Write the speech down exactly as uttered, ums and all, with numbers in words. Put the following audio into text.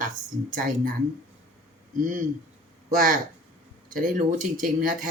ตัดสินใจนั้น อืม ว่า จะได้รู้จริง ๆ เนื้อแท้